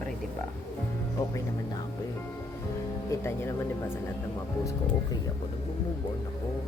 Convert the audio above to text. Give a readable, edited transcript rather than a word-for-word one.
Di ba? Okay naman na ako eh. Kita niyo naman, di ba, sa lahat ng mga post ko, okay ako. Nag-move on ako.